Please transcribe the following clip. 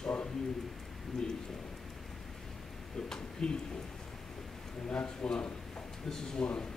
Start hearing from these, the people, and that's what this is what I'm.